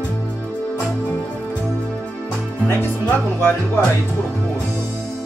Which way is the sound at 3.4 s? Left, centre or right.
Left.